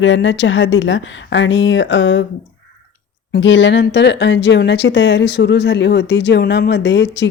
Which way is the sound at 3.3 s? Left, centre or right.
Left.